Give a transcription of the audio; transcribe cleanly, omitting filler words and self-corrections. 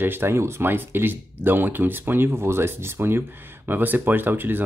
Já está em uso, mas eles dão aqui um disponível, vou usar esse disponível, mas você pode estar utilizando.